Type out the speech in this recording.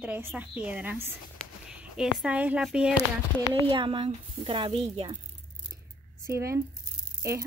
Entre esas piedras. Esa es la piedra que le llaman gravilla. ¿Sí ven? Es